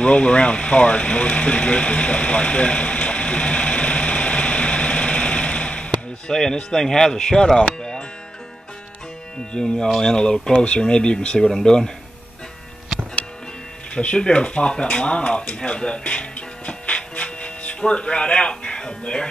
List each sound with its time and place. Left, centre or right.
0.0 s sewing machine: left
6.3 s speech: centre
9.5 s speech: centre
13.9 s speech: left